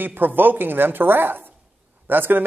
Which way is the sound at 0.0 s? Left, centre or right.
Right.